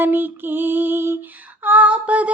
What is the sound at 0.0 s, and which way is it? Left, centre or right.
Female singing, right.